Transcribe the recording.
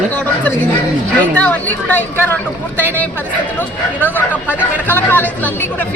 కావడం జరిగింది. మిగతావన్నీ కూడా ఇంకా 2 పూర్తయిన పరిస్థితులు. ఈరోజు ఒక 10 మెడికల్ కాలేజీలు అన్నీ కూడా.